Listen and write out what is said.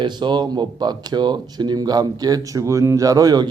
못 박혀 주님과 함께 죽은 자로 여기.